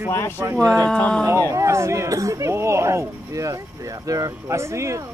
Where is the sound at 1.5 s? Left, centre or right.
Right.